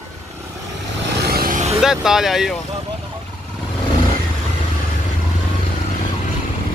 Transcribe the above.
Um detalhe aí, ó.